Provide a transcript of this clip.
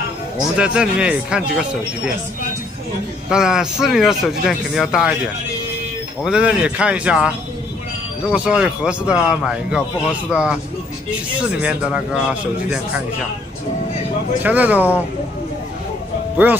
我们在这里面也看几个手机店，当然市里的手机店肯定要大一点。我们在这里看一下啊，如果说有合适的买一个，不合适的去市里面的那个手机店看一下。像这种不用。